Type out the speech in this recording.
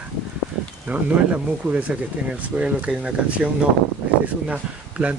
No, no es la múcura esa que está en el suelo, que hay una canción, no, esta es una planta.